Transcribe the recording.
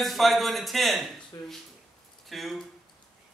5 going to 10. 2. 2.